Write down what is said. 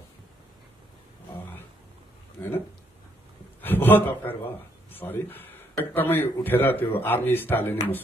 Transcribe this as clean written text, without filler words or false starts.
होइन, बहुत अप्ठ्यारो भयो, सरी। एकदमै उठेर त्यो आर्मी स्टाइलले नै म।